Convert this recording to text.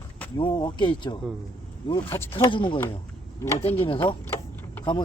요 어깨 있죠. 요걸 같이 틀어주는 거예요. 요걸 당기면서 가면.